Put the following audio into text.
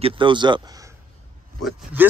Get those up. But this